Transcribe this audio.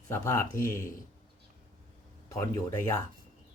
สภาพที่ ทนอยู่ได้ยาก